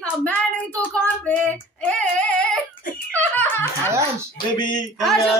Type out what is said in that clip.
मैं नहीं तो कौन बे? ए। Ayansh baby.